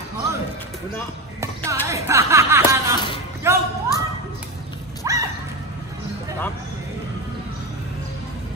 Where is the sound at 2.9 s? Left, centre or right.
Centre.